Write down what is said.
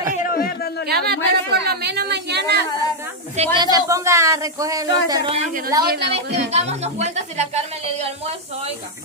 Quiero ver dándole Cama, pero por lo menos mañana sé que se ponga a recoger los terrones que no La otra vez que vengamos nos cuenta si la Carmen le dio almuerzo, oiga.